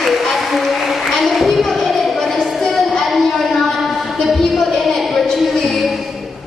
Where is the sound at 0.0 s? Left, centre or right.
Centre.